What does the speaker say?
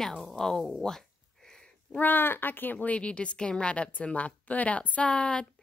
No. Oh. Runt, I can't believe you just came right up to my foot outside.